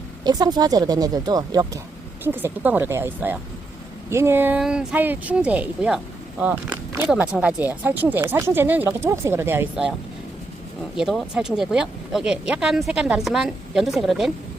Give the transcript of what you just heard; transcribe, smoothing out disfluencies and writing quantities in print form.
액상수화제로 된 애들도 이렇게 핑크색 뚜껑으로 되어 있어요. 얘는 살충제이고요. 얘도 마찬가지예요. 살충제. 살충제는 이렇게 초록색으로 되어 있어요. 얘도 살충제고요. 여기 약간 색깔은 다르지만 연두색으로 된.